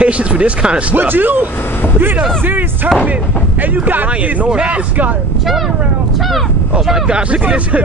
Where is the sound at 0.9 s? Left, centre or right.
Right.